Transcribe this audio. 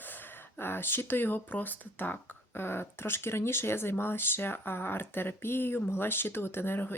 Щитую його просто так. Трошки раніше я займалася ще арт-терапією, могла щитувати.